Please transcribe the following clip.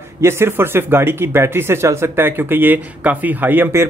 ये सिर्फ और सिर्फ गाड़ी की बैटरी से चल सकता है क्योंकि ये काफ़ी हाई एम्पेयर।